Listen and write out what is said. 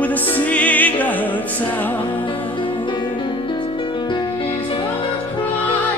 With a single sound. Please don't cry.